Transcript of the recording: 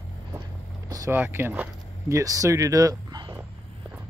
so I can get suited up.